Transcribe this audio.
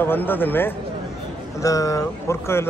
வந்ததுமே அந்த பொற்கோயில்.